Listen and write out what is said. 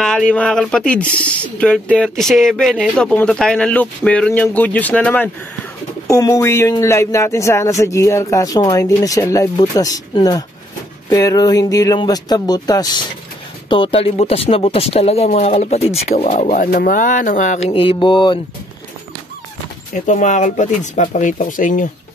Tanghali mga kalapatids, 12:37. Ito, pumunta tayo ng loop. Meron niyang good news na naman. Umuwi yung live natin sana sa GR. Kaso nga, hindi na siya live, butas na. Pero hindi lang basta butas. Totally butas na butas talaga mga kalapatids. Kawawa naman ang aking ibon. Ito mga kalapatids, papakita ko sa inyo.